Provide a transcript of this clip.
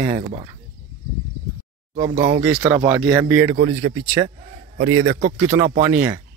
हैं एक बार। तो अब गांव के इस तरफ आ गए हैं, बीएड कॉलेज के पीछे, और ये देखो कितना पानी है।